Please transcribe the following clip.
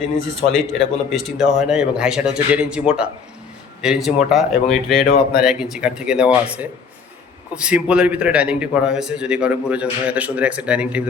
3 ইঞ্চি solid, এটা কোনো pasting দেওয়া হয় না এবং হাইসাটা হচ্ছে 1.5 ইঞ্চি মোটা, 1.5 ইঞ্চি মোটা এবং এই ট্রেডও আপনার 1 ইঞ্চি কাঠ থেকে নেওয়া আছে। খুব সিম্পলের ভিতরে ডাইনিংটি করা হয়েছে। যদি কারো প্রয়োজন হয়, এত সুন্দর একটা ডাইনিং টেবিল।